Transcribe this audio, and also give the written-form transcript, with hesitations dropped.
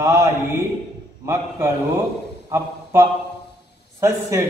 ತಾಯಿ, ಮಕ್ಕಳು, ಅಪ್ಪ. ಸಸ್ಯ.